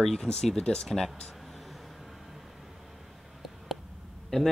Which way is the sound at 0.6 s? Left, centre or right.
Left.